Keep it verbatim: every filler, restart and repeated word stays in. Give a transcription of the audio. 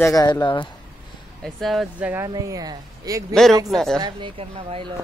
जगह है ना। ऐसा जगह नहीं है। एक भी लाइक भाई रुकना यार। सब्सक्राइब नहीं करना भाई लोग।